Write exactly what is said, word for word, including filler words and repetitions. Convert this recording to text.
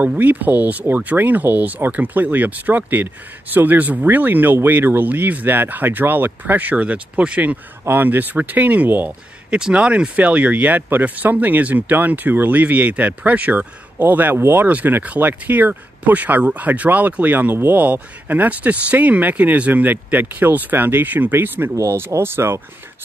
Weep holes or drain holes are completely obstructed, so there's really no way to relieve that hydraulic pressure that's pushing on this retaining wall. It's not in failure yet, but if something isn't done to alleviate that pressure, all that water is gonna collect here, push hydraulically on the wall, and that's the same mechanism that, that kills foundation basement walls also.